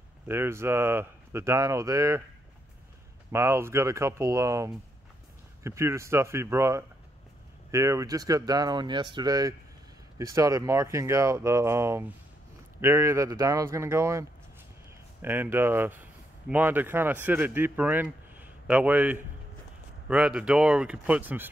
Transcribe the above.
There's the dyno there. Miles got a couple computer stuff he brought here. We just got dynoing yesterday. He started marking out the area that the dyno's gonna go in, and wanted to kind of sit it deeper in. That way, we're at the door, we could put some